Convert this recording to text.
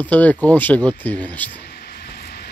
Te ove komše gotivi nešto.